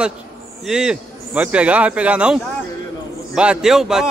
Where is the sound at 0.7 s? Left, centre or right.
Centre.